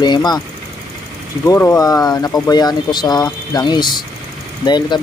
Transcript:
Problema. Siguro napabayaan ito sa langis. Dahil